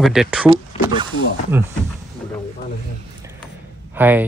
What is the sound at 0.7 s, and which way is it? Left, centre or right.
Snake, centre.